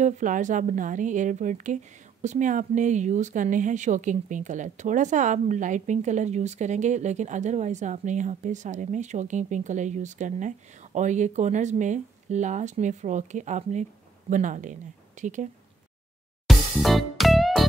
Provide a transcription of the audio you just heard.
जो फ्लावर्स आप बना रहे हैं एयरबर्ड के, उसमें आपने यूज़ करने हैं shocking pink colour. थोड़ा सा आप light pink colour use करेंगे, लेकिन अदरवाइज़ आपने यहाँ पे सारे में shocking pink colour use करना है। और ये कॉर्नर्स में लास्ट में फ्रॉक के आपने बना लेना है, ठीक है।